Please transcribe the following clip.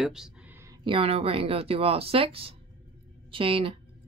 Oops. Yarn over and go through all 6, chain.